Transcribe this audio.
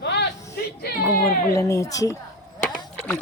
গোবর গুলে নিয়েছি।